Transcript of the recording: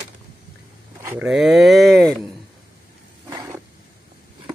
Duren.